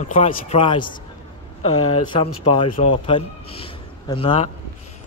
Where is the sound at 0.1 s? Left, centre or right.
Left.